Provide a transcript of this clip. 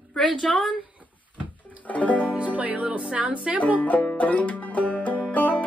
Bridge on. Just play a little sound sample.